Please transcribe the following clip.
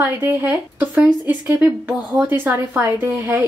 फायदे हैं? तो फ्रेंड्स, इसके भी बहुत ही सारे फायदे हैं।